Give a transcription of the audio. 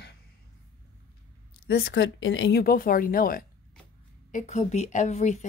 This could, and you both already know it, it could be everything.